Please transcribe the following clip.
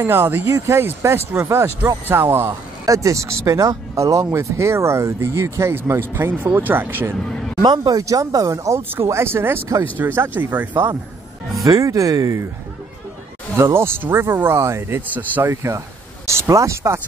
The UK's best reverse drop tower. A disc spinner, along with Hero, the UK's most painful attraction. Mumbo Jumbo, an old school S&S coaster. It's actually very fun. Voodoo. The Lost River Ride, it's a soaker. Splash Battle.